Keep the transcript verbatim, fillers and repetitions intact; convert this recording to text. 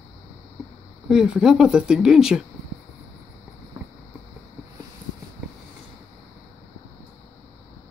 Oh yeah, I forgot about that thing, didn't you?